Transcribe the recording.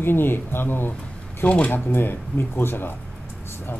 次に今日も100名密航者が。